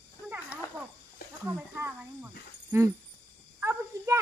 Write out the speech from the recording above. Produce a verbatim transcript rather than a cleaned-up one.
มันจะหากบแล้วก็ไปฆ่ามันให้หมด อืม เอาไปกินได้